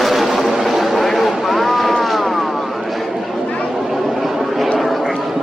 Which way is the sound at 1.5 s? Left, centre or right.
Centre.